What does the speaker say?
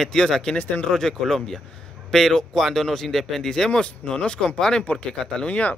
Metidos aquí en este enrollo de Colombia. Pero cuando nos independicemos, no nos comparen, porque Cataluña.